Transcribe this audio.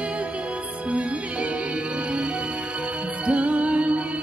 This with me, 'cause darling.